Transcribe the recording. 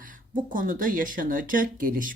Bu konuda yaşanacak gelişme.